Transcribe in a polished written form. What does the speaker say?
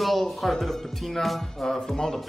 Still quite a bit of patina from all the